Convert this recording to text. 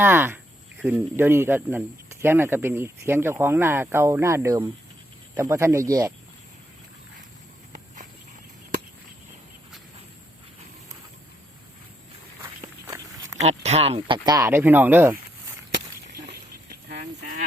ขึ้นเดี๋ยวนี้ก็นั่นเถียงนั่นก็เป็นอีกเถียงเจ้าของนาเก่านาเดิม แต่บ่ทันได้แยก อัดทางตะกร้าได้อพี่น้องเด้อ ทางจ้า